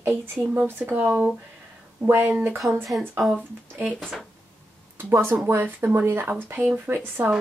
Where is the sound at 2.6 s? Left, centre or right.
Right.